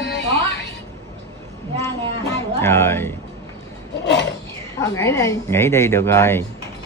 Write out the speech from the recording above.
Rồi. Thôi nghỉ đi. Nghỉ đi được rồi.